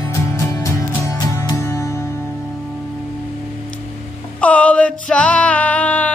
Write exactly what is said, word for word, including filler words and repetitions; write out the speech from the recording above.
All the time.